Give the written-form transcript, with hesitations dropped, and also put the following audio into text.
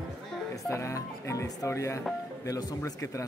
Estará en la historia de los hombres que